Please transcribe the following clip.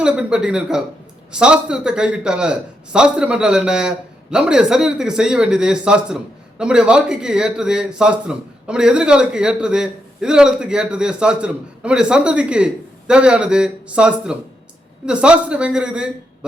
பின்பற்றின்னு இருக்காங்க. சாஸ்திரத்தை கைவிட்டாங்க. சாஸ்திரம் என்றால் என்ன? நம்முடைய சரீரத்துக்கு செய்ய வேண்டியதே சாஸ்திரம், நம்முடைய வாழ்க்கைக்கு ஏற்றதே சாஸ்திரம், நம்முடைய எதிர்காலத்துக்கு ஏற்றதே சாஸ்திரம், நம்முடைய சந்ததிக்கு தேவையானது சாஸ்திரம். இந்த சாஸ்திரம் எங்க இருக்குது?